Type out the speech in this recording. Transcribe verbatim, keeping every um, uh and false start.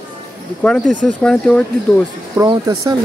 De quarenta e seis a quarenta e oito de doce. Pronto, excelente.